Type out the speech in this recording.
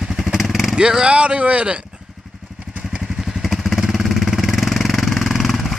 Get rowdy with it.